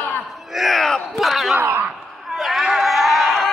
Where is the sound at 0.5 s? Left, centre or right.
Centre.